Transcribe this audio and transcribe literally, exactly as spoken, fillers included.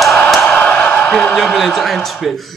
Jag vill inte einspielen.